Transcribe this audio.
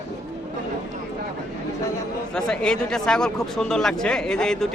আচ্ছা, এই দুইটা ছাগল খুব সুন্দর লাগছে। এই যে এই দুইটা।